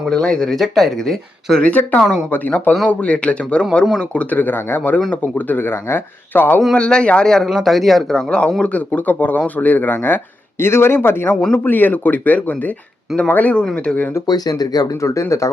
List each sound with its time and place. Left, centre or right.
0.1 s speech: centre
1.6 s speech: left; by 3.8 s centre
4.1 s speech: left
6.7 s speech: centre
8.3 s speech: centre; by 10.2 s left
10.6 s speech: left
14.3 s speech: left